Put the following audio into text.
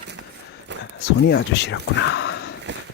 손이 아주 시렵구나.